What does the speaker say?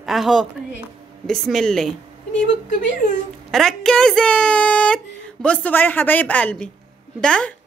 اهو. بسم الله. ركزت. بصوا بقى يا حبايب قلبي، ده.